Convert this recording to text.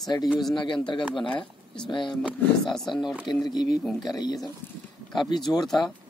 Set योजना के अंतर्गत बनाया। इसमें मध्य प्रदेश शासन और केंद्र की भी भूमिका रही है सर। काफ़ी जोर था।